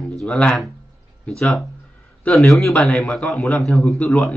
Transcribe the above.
Để chúng ta làm, được chưa? Tức là nếu như bài này mà các bạn muốn làm theo hướng tự luận.